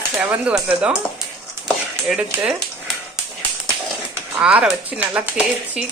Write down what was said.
செவந்து வந்ததும் எடுத்து ஆற வச்சு நல்லா தேய்ச்சி.